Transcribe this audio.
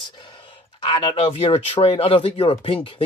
I don't know if you're a train. I don't think you're a pink.